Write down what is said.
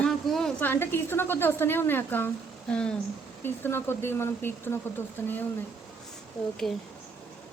నాకు అంటే తీస్తున్న కొద్దీ వస్తూనే ఉన్నాయి అక్క. తీస్తున్న కొద్దీ, మనం పీకుతున్న కొద్దీ వస్తూనే ఉన్నాయి. ఓకే.